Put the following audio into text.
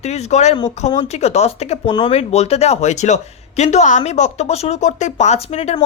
ছত্তিশগড়ের মুখ্যমন্ত্রীকে 10 থেকে 15 মিনিট বলতে দেওয়া হয়েছিল, কিন্তু আমি বক্তব্য শুরু করতেই 5 মিনিটের।